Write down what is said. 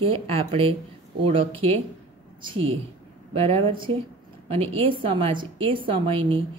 આપણે ઓળખીએ છીએ, બરાબર છે? અને એ સમાજ એ સમયની.